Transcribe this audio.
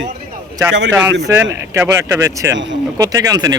চারটা আনছেন, কেবল একটা বেচছেন। কোথেকে আনছেন?